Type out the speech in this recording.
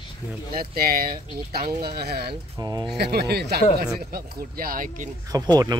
แล้วแต่มีตังค์อาหาร อ๋อ ไม่มีตังค์ก็ซื้อขุดหญ้าให้กิน ข้าวโพดนะ